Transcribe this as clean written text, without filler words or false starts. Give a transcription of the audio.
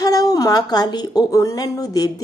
এছাড়াও মা কালী ও অন্যান্য দেবদেবী।